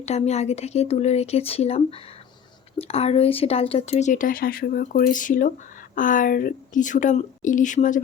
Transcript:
এটা আমি আগে থেকেই তুলে রেখেছিলাম। আর রয়েছে ডাল চচ্চড়ি, যেটা শাশুড়িমা করেছিল, আর কিছুটা ইলিশ মাছ।